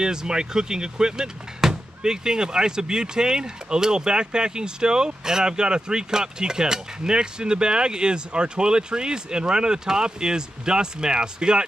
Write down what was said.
Is my cooking equipment. Big thing of isobutane, a little backpacking stove, and I've got a 3-cup tea kettle. Next in the bag is our toiletries, and right on the top is dust mask. We got